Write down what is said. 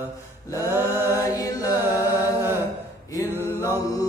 La ilaha illallah.